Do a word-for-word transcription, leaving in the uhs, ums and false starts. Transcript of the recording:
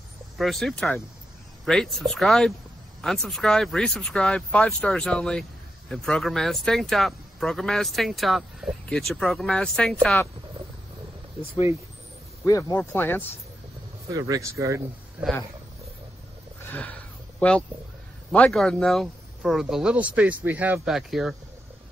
Bro Soup time. Rate, subscribe, unsubscribe, resubscribe, five stars only, and Program Ass Tank Top, Program Ass Tank Top. Get your Program Ass Tank Top. This week, we have more plants. Look at Rick's garden. Ah. Well, my garden though, for the little space we have back here,